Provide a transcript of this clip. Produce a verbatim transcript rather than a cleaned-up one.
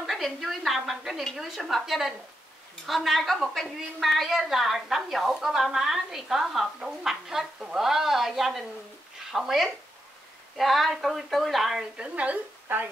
Cái niềm vui nào bằng cái niềm vui sum họp gia đình. Hôm nay có một cái duyên may á, là đám giỗ của ba má thì có họp đủ mặt hết của gia đình Hồng Yến. Dạ, tôi tôi là trưởng nữ rồi.